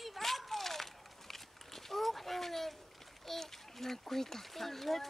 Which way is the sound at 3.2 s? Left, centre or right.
Centre.